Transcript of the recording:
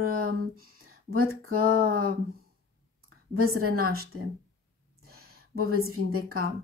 Văd că veți renaște, vă veți vindeca.